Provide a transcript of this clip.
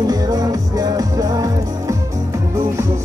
Не разгадай душу.